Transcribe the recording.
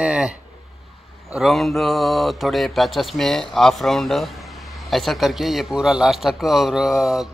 Round थोड़े patches में, half round ऐसा करके ये पूरा लास्ट तक और।